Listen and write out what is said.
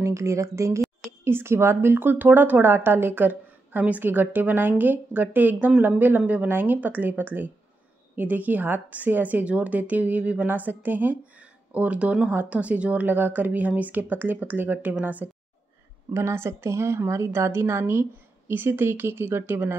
के लिए रख देंगे। इसके बाद बिल्कुल थोड़ा थोड़ा आटा लेकर हम इसके गट्टे बनाएंगे। गट्टे एकदम लंबे लंबे बनाएंगे, पतले पतले। ये देखिए, हाथ से ऐसे जोर देते हुए भी बना सकते हैं और दोनों हाथों से जोर लगाकर भी हम इसके पतले पतले गट्टे बना सकते हैं। हमारी दादी नानी इसी तरीके के गट्टे बनाए।